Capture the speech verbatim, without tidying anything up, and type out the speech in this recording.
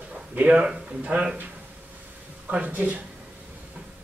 Real internal constitution.